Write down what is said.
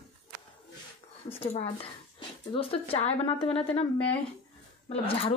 उसके बाद दोस्तों चाय बनाते बनाते ना मैं मतलब झाड़ू।